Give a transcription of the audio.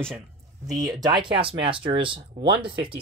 The Diecast Masters 1 to 50